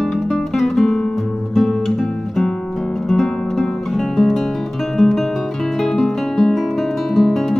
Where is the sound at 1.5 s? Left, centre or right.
Centre.